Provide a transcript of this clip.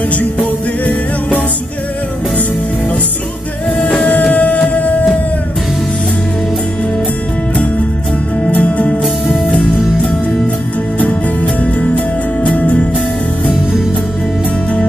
Grande em poder é o nosso Deus, nosso Deus.